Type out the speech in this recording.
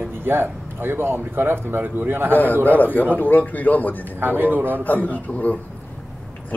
دیگر آیا به آمریکا رفتیم برای دوره یا نه؟ همه دوره تو ایران؟ همه دوران تو ایران ما دیدیم. همه دوران تو ایران.